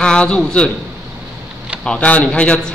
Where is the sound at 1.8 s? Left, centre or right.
Centre.